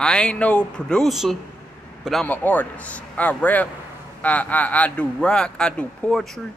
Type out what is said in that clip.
I ain't no producer, but I'm an artist. I rap, I do rock, I do poetry.